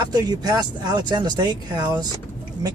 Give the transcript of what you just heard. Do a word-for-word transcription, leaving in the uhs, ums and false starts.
After you pass Alexander Steakhouse, make